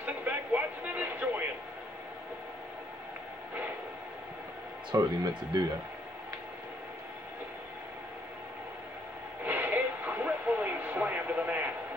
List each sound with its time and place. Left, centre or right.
0.0 s a sound: right
4.9 s speech: right
9.4 s radio: right